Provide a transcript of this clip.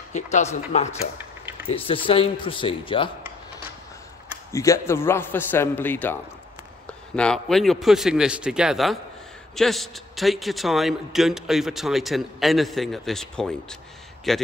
It doesn't matter. It's the same procedure. You get the rough assembly done. Now, when you're putting this together, just take your time, don't over tighten anything at this point. Get